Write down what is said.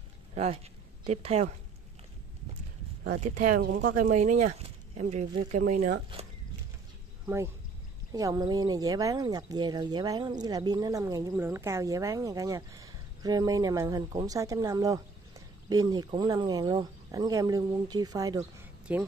Rồi tiếp theo em cũng có cây mi nữa nha. Em review cây mi nữa. Mi, cái dòng mà mi này dễ bán lắm, nhập về rồi dễ bán lắm, với lại pin nó 5.000, dung lượng nó cao, dễ bán nha cả nhà. Realme này màn hình cũng 6.5 luôn, pin thì cũng 5.000 luôn, đánh game Liên Quân Free Fire được, chuyển.